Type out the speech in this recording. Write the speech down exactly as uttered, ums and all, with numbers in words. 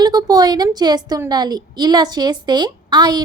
పోయడం చేస్తుండాలి. ఇలా చేస్తే ఆ.